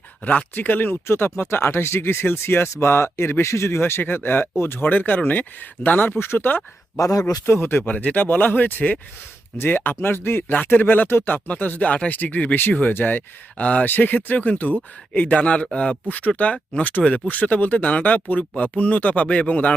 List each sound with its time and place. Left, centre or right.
0.3 s speech: left
1.0 s speech: left
2.7 s speech: left
4.1 s speech: left
4.5 s speech: left
4.8 s speech: left
6.1 s speech: left
7.9 s speech: left
10.5 s speech: left
13.6 s speech: left
13.8 s speech: left; by 16.0 s centre
16.0 s speech: left